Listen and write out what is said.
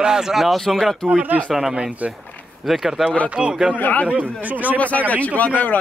No, sono gratuiti stranamente. Xe el carteo gratuito. Gratuito. Siamo passati a 50 euro.